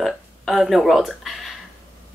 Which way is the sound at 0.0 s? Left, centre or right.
Centre.